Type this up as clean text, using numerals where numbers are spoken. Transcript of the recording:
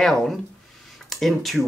Down into